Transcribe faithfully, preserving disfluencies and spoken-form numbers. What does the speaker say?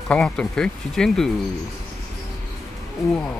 강화 확장팩 지지엔드. 우와.